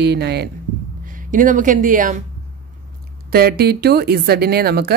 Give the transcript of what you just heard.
9. ഇനി നമുക്ക് എന്ത് ചെയ്യാം? 32 ഇസഡിനെ നമുക്ക്